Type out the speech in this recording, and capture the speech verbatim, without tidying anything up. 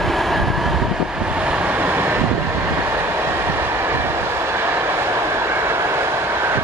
(no speech)